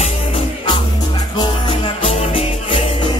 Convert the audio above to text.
La coli, que.